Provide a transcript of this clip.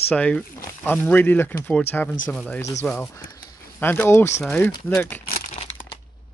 So I'm really looking forward to having some of those as well. And also, look,